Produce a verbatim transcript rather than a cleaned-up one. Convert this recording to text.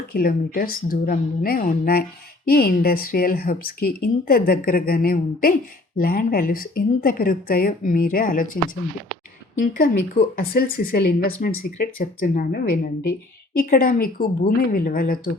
Kilometres దూరంలోనే ఉన్నాయి. ఈ ఇండస్ట్రియల్ హబ్స్కి ఇంత దగ్గరగానే ఉంటే ల్యాండ్ వాల్యూస్ ఎంత పెరుగుతాయో మీరే ఆలోచించండి. ఇంకా మీకు అసలు సిసలు ఇన్వెస్ట్మెంట్ సీక్రెట్ చెప్తున్నాను, వినండి. ఇక్కడ మీకు భూమి విలువలతో.